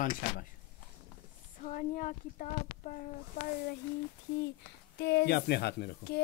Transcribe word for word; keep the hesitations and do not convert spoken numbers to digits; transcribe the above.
शाबाश। सानिया किताब पढ़ पढ़ रही थी। तेज ये अपने हाथ में रखो। के।